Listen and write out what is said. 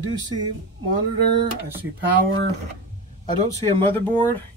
I do see monitor, I see power. I don't see a motherboard.